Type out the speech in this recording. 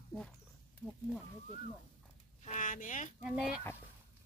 หกม้วนหรือเจ็ดม้วน ผ่าแหม นั่นแหละ